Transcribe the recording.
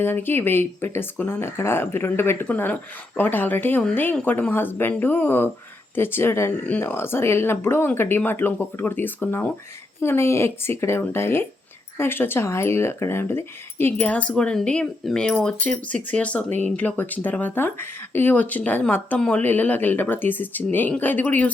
దానికి ఇవి పెట్టేసుకున్నాను. అక్కడ రెండు పెట్టుకున్నాను. ఒకటి ఆల్రెడీ ఉంది, ఇంకోటి మా హస్బెండు తెచ్చాడండి. సరే వెళ్ళినప్పుడు ఇంకా డీమార్ట్లో ఇంకొకటి కూడా తీసుకున్నాము. ఇంకా ఎగ్స్ ఇక్కడే ఉంటాయి. నెక్స్ట్ వచ్చి ఆయిల్ అక్కడే ఉంటుంది. ఈ గ్యాస్ కూడా అండి, మేము వచ్చి 6 ఇయర్స్ అవుతుంది ఇంట్లోకి వచ్చిన తర్వాత. ఇవి వచ్చిన తర్వాత మా అత్తమ్మ వాళ్ళు ఇళ్ళలోకి వెళ్ళేటప్పుడు తీసిచ్చింది. ఇంకా ఇది కూడా యూస్.